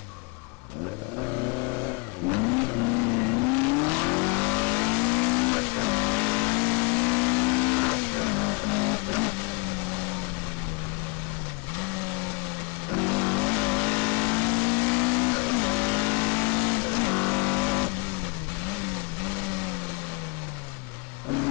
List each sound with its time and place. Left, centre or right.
1.9 s vehicle: left
11.8 s blender: left
12.9 s vehicle: left